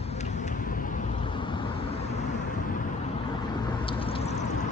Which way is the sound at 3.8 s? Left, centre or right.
Centre.